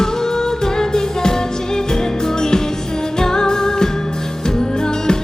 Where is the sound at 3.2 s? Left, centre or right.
Left.